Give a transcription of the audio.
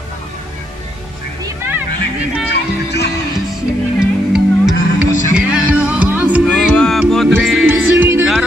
Dua putri.